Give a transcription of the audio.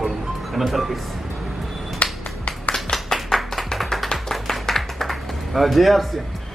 MSRPS. JRC.